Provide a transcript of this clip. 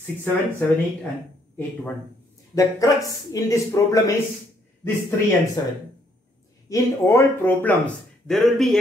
6 7, 7 8 and 8 1. The crux in this problem is this 3 and 7. In all problems, there will be a